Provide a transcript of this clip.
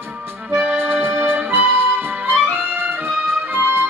(no speech)